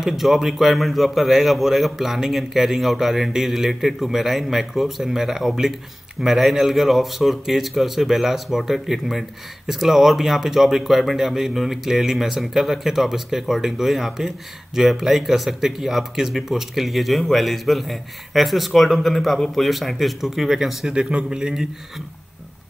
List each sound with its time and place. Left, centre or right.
0.0 s a man's voice: centre
20.9 s speech: centre